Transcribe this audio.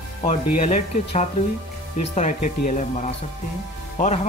और डीएलएड के छात्र भी इस तरह के टीएलएम बना सकते हैं। और हम।